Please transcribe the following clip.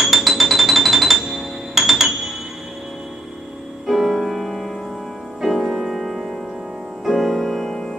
(no speech)